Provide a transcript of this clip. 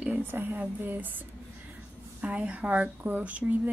Is I have this I Heart grocery list.